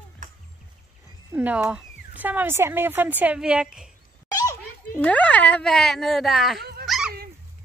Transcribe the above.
Nå, så må vi se, om vi kan få den til at virke. Nu er vandet der.